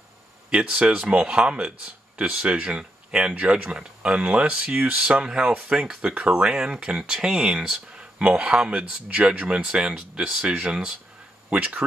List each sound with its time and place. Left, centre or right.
0.5 s speech: centre
5.0 s speech: centre